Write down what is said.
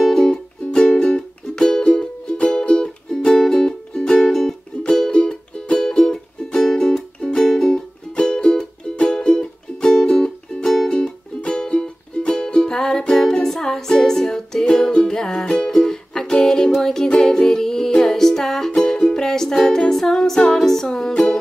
Para pra pensar se esse é o teu lugar, aquele boi que deveria estar. Presta atenção só no som do